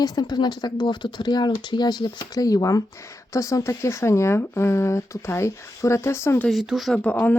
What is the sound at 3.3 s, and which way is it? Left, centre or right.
Speech, left.